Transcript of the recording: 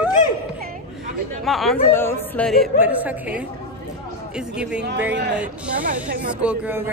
My arms a little flooded, but it's okay. It's giving very much schoolgirl.